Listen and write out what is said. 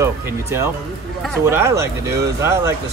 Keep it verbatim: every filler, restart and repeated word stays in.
Can you tell? So what I like to do is I like to